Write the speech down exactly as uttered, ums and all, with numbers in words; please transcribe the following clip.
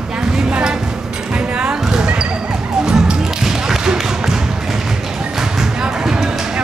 Keine Ahnung.